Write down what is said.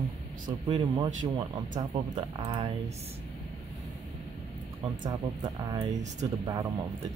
So pretty much you want on top of the eyes, on top of the eyes to the bottom of the